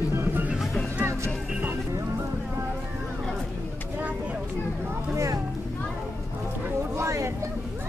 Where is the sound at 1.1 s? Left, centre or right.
Right.